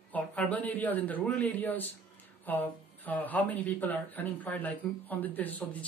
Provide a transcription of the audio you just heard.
or urban areas, in the rural areas, how many people are unemployed, like on the basis of the